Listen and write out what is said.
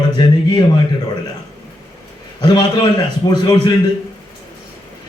ജനകീയമായിട്ട് ഇടപെടലാണ്. അത് മാത്രമല്ല, സ്പോർട്സ് കൗൺസിലുണ്ട്.